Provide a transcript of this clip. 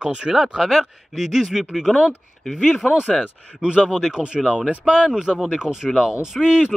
Consulats à travers les 18 plus grandes villes françaises. Nous avons des consulats en Espagne, nous avons des consulats en Suisse, nous